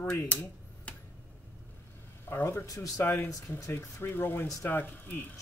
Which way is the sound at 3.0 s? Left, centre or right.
Left.